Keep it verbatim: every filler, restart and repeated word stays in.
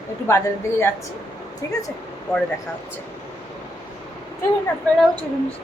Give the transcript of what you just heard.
একটু বাজারের দিকে যাচ্ছি, ঠিক আছে, পরে দেখা হচ্ছে। চলুন আপনারাও চলুন।